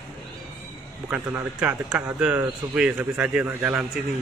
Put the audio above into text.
Bukan tak nak dekat, dekat ada servis, tapi saja nak jalan sini.